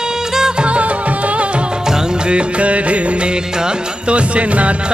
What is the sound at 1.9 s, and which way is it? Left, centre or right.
Music, right.